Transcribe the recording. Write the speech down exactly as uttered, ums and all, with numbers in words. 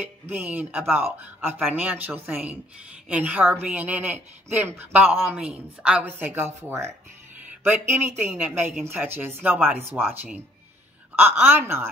Being about a financial thing and her being in it, then by all means, I would say go for it. But anything that Megan touches, nobody's watching. I- I'm not.